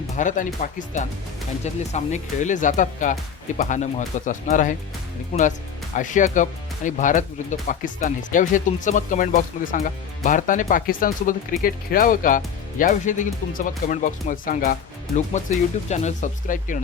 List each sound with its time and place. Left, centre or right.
0.2 s speech: left